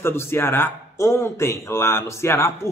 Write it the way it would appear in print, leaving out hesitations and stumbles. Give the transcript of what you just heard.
Do Ceará ontem lá no Ceará. Por